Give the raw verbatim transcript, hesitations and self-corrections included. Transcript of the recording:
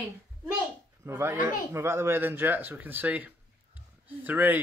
Me. Move out, your, move out of the way then, Jet, so we can see. Three.